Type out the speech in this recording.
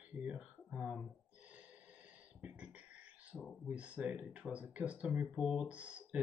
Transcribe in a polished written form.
Here. So we said it was a custom report.